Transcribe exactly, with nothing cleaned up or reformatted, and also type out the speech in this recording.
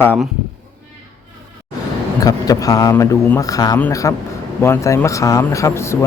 าม ครับจะพามาดูมะขามนะครับ บอนไซมะขามนะครับสวน